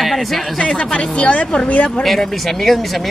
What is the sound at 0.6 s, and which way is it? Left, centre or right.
A woman's voice, centre.